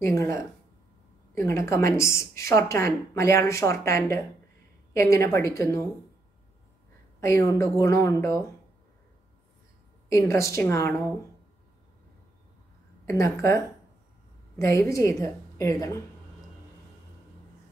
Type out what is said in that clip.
നിങ്ങൾ നിങ്ങളുടെ comments, short hand, Malayalam short hand എങ്ങനെ പഠിക്കുന്നു, അതിനുകൊണ്ട് ഗുണമുണ്ടോ, ഇൻട്രസ്റ്റിംഗ് ആണോ എന്നൊക്കെ ദയവ് ചെയ്ത് എഴുതണം.